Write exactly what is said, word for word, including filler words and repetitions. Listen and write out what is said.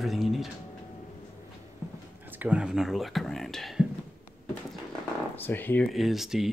Everything you need. Let's go and have another look around. So here is the